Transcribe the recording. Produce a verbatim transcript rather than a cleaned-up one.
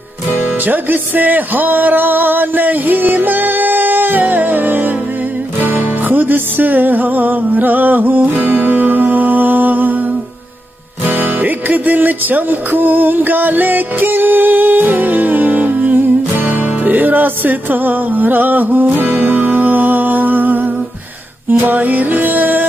जग से हारा नहीं मैं, खुद से हारा हूँ। एक दिन चमकूंगा लेकिन तेरा सितारा हूँ। माई रे।